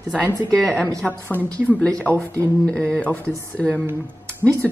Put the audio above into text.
Das Einzige, ich habe von dem tiefen Blech auf das nicht so